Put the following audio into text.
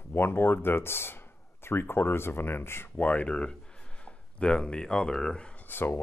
One board that's 3/4 of an inch wider than the other. So